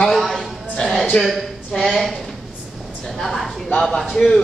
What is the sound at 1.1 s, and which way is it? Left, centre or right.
Speech, left.